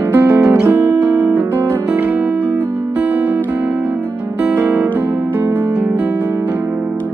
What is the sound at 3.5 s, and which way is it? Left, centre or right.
Music, right.